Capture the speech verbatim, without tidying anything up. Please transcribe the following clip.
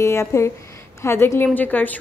या फिर हैदर के लिए मुझे कर्ट।